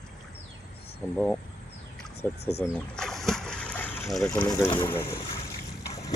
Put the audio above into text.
സംഭവം സക്സസ് തന്നെ. ആരെക്കൊണ്ടും കഴിയില്ല അത്.